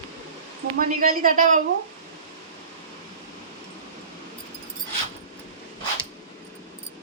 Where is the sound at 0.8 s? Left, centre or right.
Right.